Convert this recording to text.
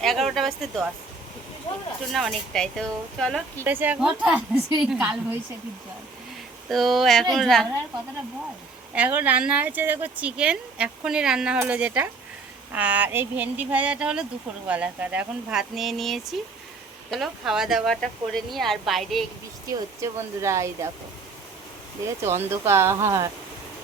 11টা বাজতে 10, একটু না অনেকটাই। তো চলো কি হয়েছে এখন। হঠাৎ সেই কাল বৈশাখীর জল। তো এখন ঝগড়ার কথাটা বল। এখন রান্না হয়েছে দেখো চিকেন, এক্ষুনি রান্না হলো যেটা। আর এই ভেন্ডি ভাজাটা হলো দুপুরবেলাকার। এখন ভাত নিয়ে নিয়েছি, চলো খাওয়া দাওয়াটা করে নিই। আর বাইরে বৃষ্টি হচ্ছে বন্ধুরা, এই দেখো, দেখেছো অন্ধকার।